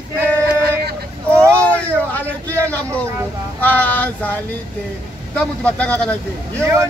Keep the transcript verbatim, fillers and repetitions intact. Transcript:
Oyo aleki ye na mbongo azali te. Ta mutu batangaka na te. Ye.